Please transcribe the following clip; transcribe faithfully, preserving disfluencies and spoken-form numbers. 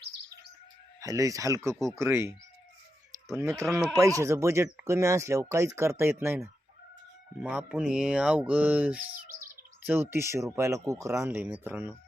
हा लईच हलकं कोकर आहे. पण मित्रांनो, पैशाचं बजेट कमी असल्यावर काहीच करता येत नाही ना. मग आपण हे अवघ चौतीसशे रुपयाला कोकर आणलंय मित्रांनो.